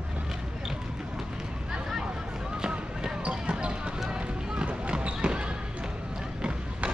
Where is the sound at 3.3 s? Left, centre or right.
Right.